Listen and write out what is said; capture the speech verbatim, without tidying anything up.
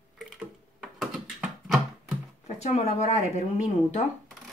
Facciamo lavorare per un minuto.